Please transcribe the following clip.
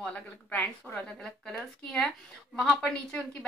अलग अलग ब्रांड्स और अलग अलग कलर्स की है। वहाँ पर नीचे उनकी।